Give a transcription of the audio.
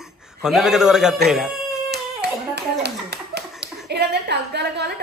හොඳම එක තෝරගත්තේ නෑ. එහෙනම් දැන් ටක් ගාලා කාලා.